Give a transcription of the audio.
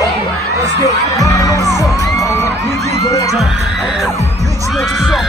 Let's go.